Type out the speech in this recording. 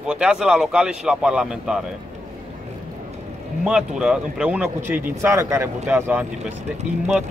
Votează la locale și la parlamentare, mătură, împreună cu cei din țară care votează anti-PSD, îi mătură.